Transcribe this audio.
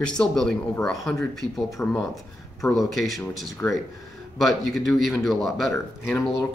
You're still building over 100 people per month per location, which is great. But you could even do a lot better. Hand them a little